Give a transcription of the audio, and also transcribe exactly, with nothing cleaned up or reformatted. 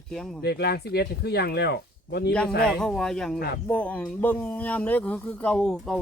เสียง เด็กลางสิบเอ็ดคือยังแล้วบนนี้ ยังแล้วเขาว่ายังแล้วบ่เบิ่งยามใดก็คือเก่าเก่า